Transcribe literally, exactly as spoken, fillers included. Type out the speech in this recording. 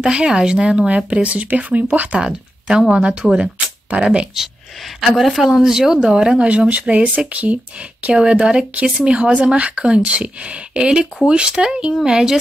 Reais, né? Não é preço de perfume importado. Então, ó, Natura, parabéns. Agora, falando de Eudora, nós vamos para esse aqui, que é o Eudora Kiss Me Rosa Marcante. Ele custa, em média,